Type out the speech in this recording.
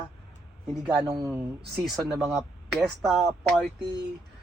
Hindi ganong season ng mga piyesta, party.